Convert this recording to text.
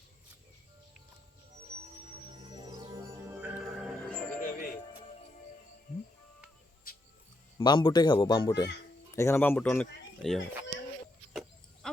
বাম্বুটে খাবো, বাম্বুটে। এখানে বাম্বুটে অনেক ইয়ে হয়।